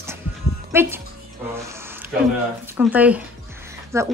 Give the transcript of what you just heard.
Viď? No, Teď tady za.